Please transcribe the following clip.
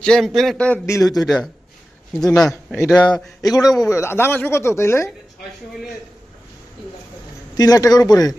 Champion একটা deal হইতো এটা, কিন্তু না, এটা এগুলোর দাম আসবে কত তাইলে? 3 লাখ টাকার উপরে।